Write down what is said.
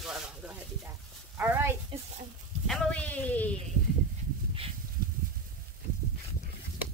Glove on. Go ahead, do that. All right. It's fine. Emily.